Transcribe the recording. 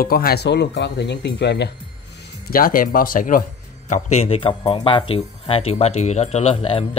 Có hai số luôn, các bác có thể nhắn tin cho em nha. Giá thì em bao sẵn rồi. Cọc tiền thì cọc khoảng 3 triệu, 2 triệu, 3 triệu gì đó trở lên là em.